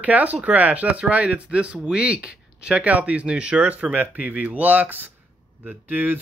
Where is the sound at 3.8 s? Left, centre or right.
Right.